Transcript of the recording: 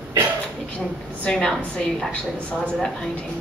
You can zoom out and see actually the size of that painting.